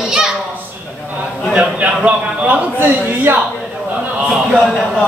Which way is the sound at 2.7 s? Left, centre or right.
Right.